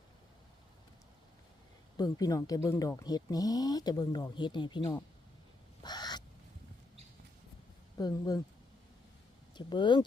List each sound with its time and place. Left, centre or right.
2.0 s speech: centre
5.8 s owl: centre
7.9 s speech: centre
9.6 s speech: centre